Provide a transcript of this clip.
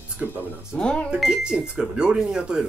作るためなんですよ。で、キッチン作れば料理人雇える。